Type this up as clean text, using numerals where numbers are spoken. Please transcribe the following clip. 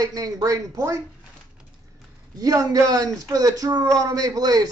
Lightning, Brayden Point. Young Guns for the Toronto Maple Leafs,